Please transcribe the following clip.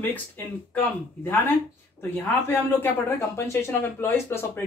Mixed income, ध्यान है। तो यहाँ पे हम लोग क्या पढ़ रहे हैं, compensation of employees plus operating.